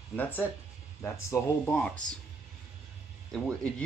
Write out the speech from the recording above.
And that's it. That's the whole box. It